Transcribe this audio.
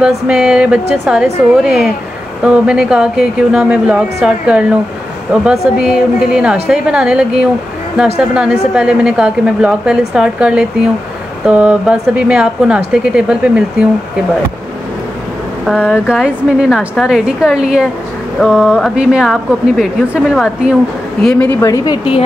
बस मेरे बच्चे सारे सो रहे हैं, तो मैंने कहा कि क्यों ना मैं व्लॉग स्टार्ट कर लूँ। तो बस अभी उनके लिए नाश्ता ही बनाने लगी हूँ। नाश्ता बनाने से पहले मैंने कहा कि मैं व्लॉग पहले स्टार्ट कर लेती हूँ। तो बस अभी मैं आपको नाश्ते के टेबल पे मिलती हूँ के बाय। गाइस मैंने नाश्ता रेडी कर लिया है, तो अभी मैं आपको अपनी बेटियों से मिलवाती हूँ। ये मेरी बड़ी बेटी है।